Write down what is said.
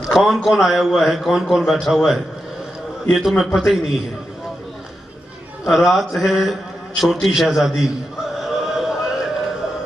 कौन कौन आया हुआ है, कौन कौन बैठा हुआ है, ये तुम्हें पता ही नहीं है। रात है छोटी शहजादी की।